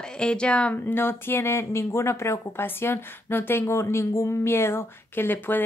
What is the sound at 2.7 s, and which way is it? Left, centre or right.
Speech, left.